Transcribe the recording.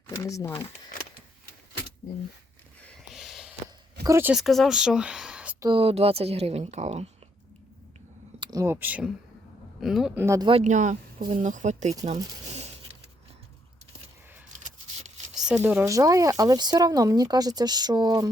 Я не знаю. Він, коротше, сказав, що 120 гривень кава. В общем, ну, на 2 дня повинно хватить нам. Все дорожає, але все одно мені кажеться, що.